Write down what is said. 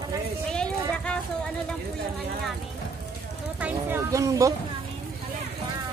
May ayuda ka, so ano lang po yung ano namin. Two times lang Ganun ba? Namin.